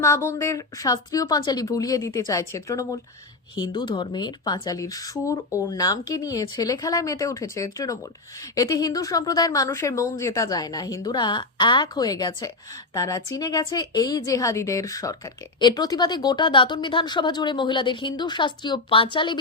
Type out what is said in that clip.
মা বোনদের শাস্ত্রীয় পাঁচালী ভুলিয়ে দিতে চাইছে তৃণমূল। হিন্দু ধর্মের পাঁচালীর সুর ও নামকে নিয়ে ছেলে খেলায় মেতে উঠেছে তৃণমূল। এতে হিন্দু সম্প্রদায়ের মানুষের মন জেতা যায় না। হিন্দুরা এক হয়ে গেছে, তারা চিনে গেছে এই জেহাদিদের সরকারকে। এর প্রতিবাদে গোটা দাঁতন বিধানসভা জুড়ে মহিলাদের হিন্দু শাস্ত্রীয় পাঁচালী।